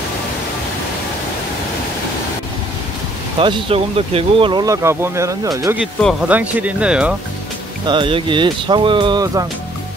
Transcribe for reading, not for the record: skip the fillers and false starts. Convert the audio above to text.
다시 조금 더 계곡을 올라가 보면은요, 여기 또 화장실이 있네요. 여기 샤워장.